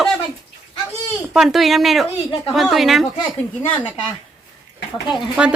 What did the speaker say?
ได้มันเอาอีก ป้อนตุ้ยน้ำแน่ลูก เอาอีกแล้วก็ ป้อนตุ้ยน้ำ พอแค่ขึ้นกินน้ำนะกะพอแค่ ป้อน